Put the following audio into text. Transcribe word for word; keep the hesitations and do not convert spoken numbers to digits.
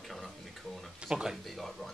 Coming up in the corner. 'Cause it Okay. wouldn't be like right.